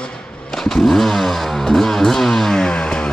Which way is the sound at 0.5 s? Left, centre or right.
Centre.